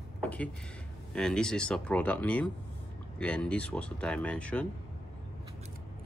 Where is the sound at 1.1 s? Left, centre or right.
Centre.